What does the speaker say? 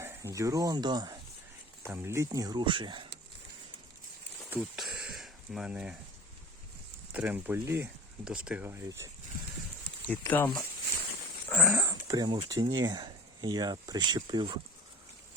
Дюрондо, там літні груші. Тут в мене тремболі достигають. І там прямо в тіні я прищепив.